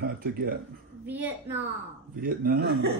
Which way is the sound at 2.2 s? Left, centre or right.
Right.